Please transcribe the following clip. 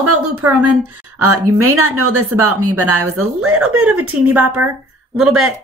About Lou Pearlman. You may not know this about me, but I was a little bit of a teeny bopper, a little bit.